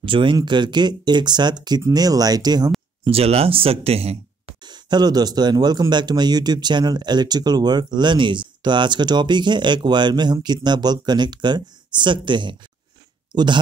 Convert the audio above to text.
Join करके एक साथ कितने लाइटें हम जला सकते हैं। हेलो दोस्तों and welcome back to my YouTube channel electrical work learn easy. तो आज का टॉपिक है एक वायर में हम कितना बल्ब कनेक्ट कर सकते हैं।